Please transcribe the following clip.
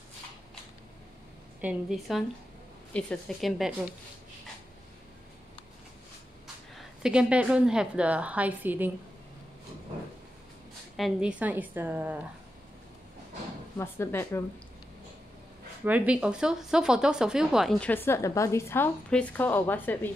And this one is the second bedroom. Second bedroom have the high ceiling. And this one is the master bedroom. Very big also. So for those of you who are interested about this house, please call or WhatsApp me.